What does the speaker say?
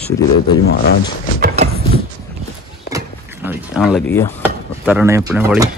श्री देवता जी महाराज। यहाँ लगी है तरने अपने वाली।